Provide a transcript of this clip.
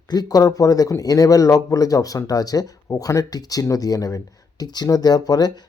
Click করার পরে দেখুন এনেবেল লক বলে যে অপশানটা আছে ওখানে টিক চিহ্ন দিয়ে নেবেন। টিক চিহ্ন দেওয়ার পরে